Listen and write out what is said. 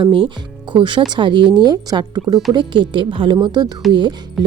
আমি খোসা ছাড়িয়ে নিয়ে চার টুকরো করে কেটে ভালো মতো ধুয়ে।